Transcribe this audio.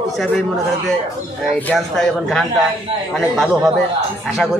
হিসাবে মনে করেন যে এই ডান্সটা এবং গানটা অনেক ভালো হবে আশা করি।